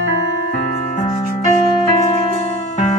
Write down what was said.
(no speech)